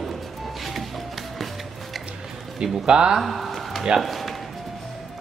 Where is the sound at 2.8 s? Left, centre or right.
Right.